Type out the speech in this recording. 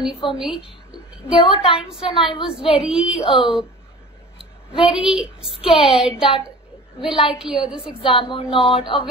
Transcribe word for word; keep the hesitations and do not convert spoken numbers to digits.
For me. There were times when I was very, uh, very scared that will I clear this exam or not, or